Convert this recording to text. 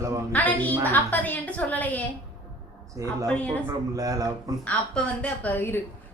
ஆனா நீ அப்ப அதை என்கிட்ட சொல்லலையே. சரி, லவ் பண்றோம்ல, லவ் பண்ண. அப்ப வந்து அப்ப இரு.